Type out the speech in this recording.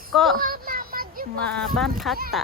ก็มาบ้านพักตาก